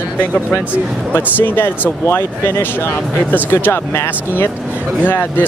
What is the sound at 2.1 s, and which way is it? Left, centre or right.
Speech, left.